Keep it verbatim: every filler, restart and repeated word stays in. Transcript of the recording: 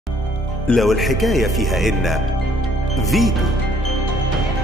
لو الحكاية فيها إن فيتو.